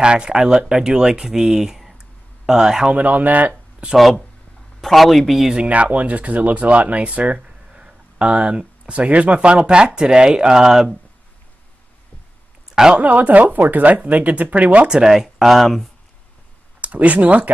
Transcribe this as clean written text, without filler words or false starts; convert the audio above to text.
Pack. I do like the helmet on that, so I'll probably be using that one just because it looks a lot nicer. So here's my final pack today. I don't know what to hope for because I think it did pretty well today. Wish me luck,